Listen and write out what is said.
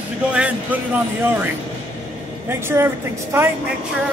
To go ahead and put it on the O-ring. Make sure everything's tight, make sure